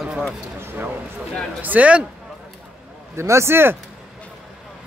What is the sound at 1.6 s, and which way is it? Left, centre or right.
Speech, right.